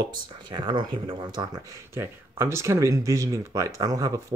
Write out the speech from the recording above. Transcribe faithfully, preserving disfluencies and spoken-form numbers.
Okay, I don't even know what I'm talking about. Okay, I'm just kind of envisioning fights. I don't have a full